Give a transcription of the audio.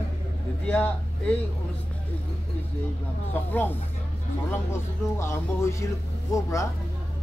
যেতিয়া এই চকলং বস্তুটো আৰম্ভ হৈছিল ক'ৰ পৰা?